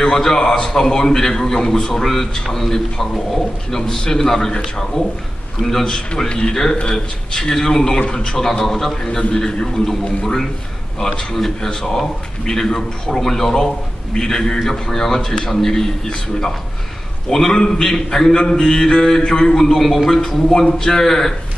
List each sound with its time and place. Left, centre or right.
0.0 s a man's voice: centre
3.7 s a man's voice: centre
9.3 s a man's voice: centre
11.0 s a man's voice: centre
17.3 s a man's voice: centre
19.6 s a man's voice: centre